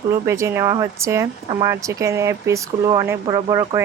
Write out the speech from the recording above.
ভেজে নেওয়া হচ্ছে। আমার চিকেনের পিসগুলো অনেক বড় বড় করে।